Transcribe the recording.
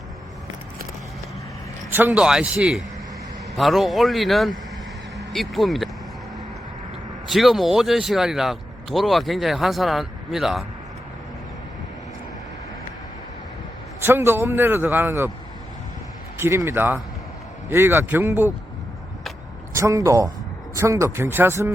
청도 IC 바로 올리는 입구입니다. 지금 오전 시간이라 도로가 굉장히 한산합니다. 청도 읍내로 들어가는 그 길입니다. 여기가 경북 청도 경찰서입니다.